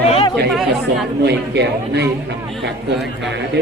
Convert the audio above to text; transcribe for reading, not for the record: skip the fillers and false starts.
ใจประสงค์หน่วยแก้วในธรรมกะค้นหาเด